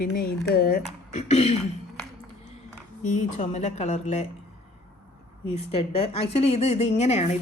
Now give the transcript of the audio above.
പിന്നെ ഇത് ഈ ചുമല കളറിലെ ഈ സ്റ്റഡ്. ആക്ച്വലി ഇത് ഇങ്ങനെയാണ്.